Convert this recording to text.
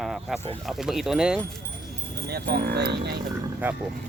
ครับผมเอาไปเบิ่งอีกตัวหนึง แม่ทองได้ยังไงครับ ครับผม